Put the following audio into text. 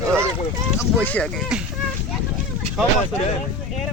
বসে আগে। সব।